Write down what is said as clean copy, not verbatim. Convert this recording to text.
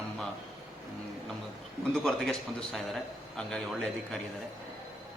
ನಮ್ಮ ಕುಂದುಕೊರತೆಗೆ ಸ್ಪಂದಿಸ್ತಾ ಇದ್ದಾರೆ. ಹಾಗಾಗಿ ಒಳ್ಳೆ ಅಧಿಕಾರಿ ಇದ್ದಾರೆ.